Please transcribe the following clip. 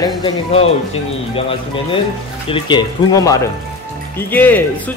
현장에서 올챙이 입양하시면은 이렇게 붕어 마름, 이게.